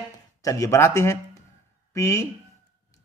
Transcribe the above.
चलिए बनाते हैं। P।